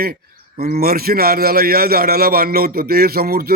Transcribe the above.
महर्षी नारदाला या झाडाला बांधलं होतं. ते समोरचं.